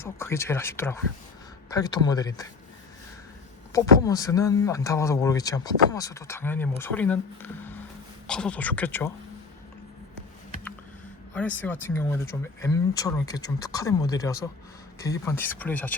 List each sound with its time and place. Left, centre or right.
0.0 s speech: centre
3.7 s speech: centre
11.3 s speech: centre